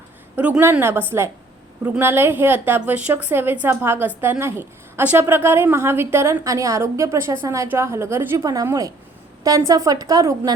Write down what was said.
रुग्णांना बसलाय. रुग्णालय हे अत्यावश्यक सेवेचा भाग असतानाही अशा प्रकारे महावितरण आणि आरोग्य प्रशासनाच्या हलगर्जीपणामुळे त्यांचा फटका रुग्णांना.